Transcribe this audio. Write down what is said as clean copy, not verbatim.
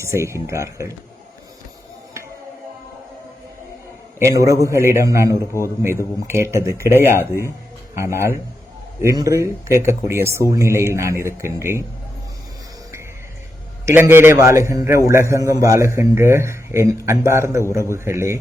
செய்கின்றார்கள். என் உறவுகளிடம் நான் ஒருபோதும் எதுவும் கேட்டது கிடையாது. ஆனால் இன்று கேட்கக்கூடிய சூழ்நிலையில் நான் இருக்கின்றேன். இலங்கையிலே வாழுகின்ற, உலகெங்கும் வாழுகின்ற என் அன்பார்ந்த உறவுகளே,